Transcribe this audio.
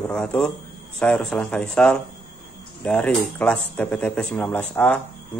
Wabarakatuh. Saya Ruslan Faisal dari kelas TPTP 19A.